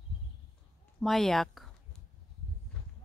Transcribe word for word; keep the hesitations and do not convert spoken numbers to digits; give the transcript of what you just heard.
Маяк.